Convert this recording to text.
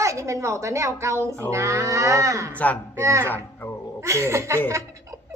ย นี่แม่นเว้าแต่แนวเก่าจั่งซี้นะ โอ้ เป็นซั่น เป็นซั่น โอ้ โอเค โอเค